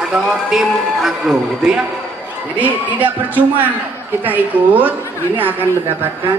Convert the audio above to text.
Atau tim angklung gitu ya. Jadi tidak percuma kita ikut, ini akan mendapatkan.